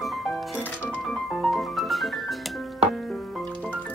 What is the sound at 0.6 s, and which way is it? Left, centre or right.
Music, centre.